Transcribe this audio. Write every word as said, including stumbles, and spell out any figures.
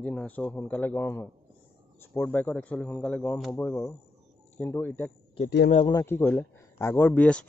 Engine হয়, চ' সোনকালে গৰম হয়। স্পৰ্ট বাইকত একচুৱেলি সোনকালে গৰম হ'বই বাৰু। কিন্তু এতিয়া কে টি এমে আপোনাৰ কি কৰিলে, আগৰ বি এছ।